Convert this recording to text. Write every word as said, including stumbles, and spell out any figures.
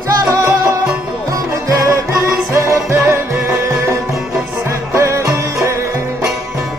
Tu mi devi seppellire, seppellire.